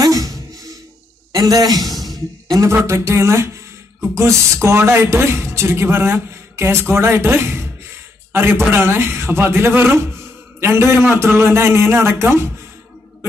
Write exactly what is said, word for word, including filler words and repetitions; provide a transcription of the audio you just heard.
എന്റെ എന്നെ പ്രൊട്ടക്ട് ചെയ്യുന്ന കുക്കു സ്ക്വാഡായിട്ട്, ചുരുക്കി പറഞ്ഞ കെ സ്ക്വാഡായിട്ട് അറിയപ്പെടാണ്. അപ്പൊ അതിൽ വെറും രണ്ടുപേര് മാത്രമേ ഉള്ളൂ, എന്റെ അനിയനടക്കം.